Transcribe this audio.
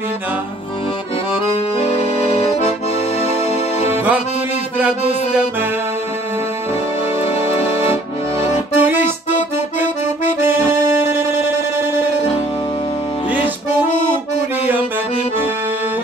Doar tu ești dragostea mea, tu ești totul pentru mine, ești bucuria mea de mâine.